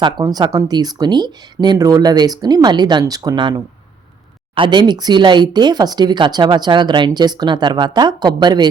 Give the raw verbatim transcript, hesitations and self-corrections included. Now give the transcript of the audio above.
సగం సగం తీసుకుని నేను రోల్లో వేసుకుని మళ్ళీ దంచుకున్నాను. అదే మిక్సీలో అయితే ఫస్ట్ ఇవి కచ్చాపచ్చాగా గ్రైండ్ చేసుకున్న తర్వాత కొబ్బరి.